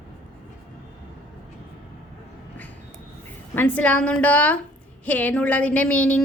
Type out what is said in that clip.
മനസ്സിലാവുന്നുണ്ടോ? ഹേ എന്നുള്ളതിന്റെ മീനിങ്?